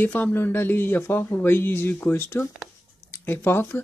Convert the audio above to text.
ఏ ఫామ్లో ఉండాలి? F of y is equals to f of.